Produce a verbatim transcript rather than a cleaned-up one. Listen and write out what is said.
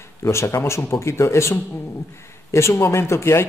Lo sacamos un poquito. Es un, es un momento que hay.